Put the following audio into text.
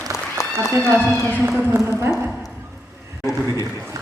আপনাকে অসংখ্য অসংখ্য ধন্যবাদ। পক্ষ থেকে।